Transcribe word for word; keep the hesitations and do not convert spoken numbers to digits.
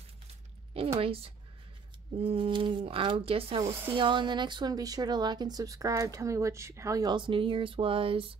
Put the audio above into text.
Anyways, mm, I guess I will see y'all in the next one. Be sure to like and subscribe. Tell me what how y'all's New Year's was.